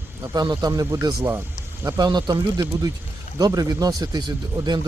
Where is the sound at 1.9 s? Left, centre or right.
Right.